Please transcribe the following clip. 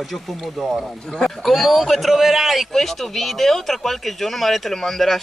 Pomodoro. Comunque troverai questo video tra qualche giorno, magari te lo manderà.